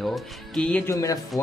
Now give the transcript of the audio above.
हो कि ये जो मेरा फ़ोन।